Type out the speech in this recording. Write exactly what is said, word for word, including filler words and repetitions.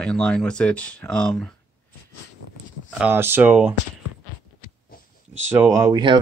In line with it. Um, uh, so, so uh, we have.